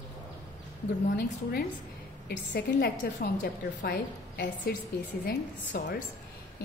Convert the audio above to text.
Good morning students. It's second lecture from chapter 5, Acids, Bases and Salts.